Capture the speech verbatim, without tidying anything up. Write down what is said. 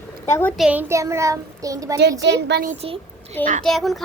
দেখো, টেন্টে আমরা টেন্ট বানিয়েছি। টেন্ট বানিয়েছি। টেন্টে এখন।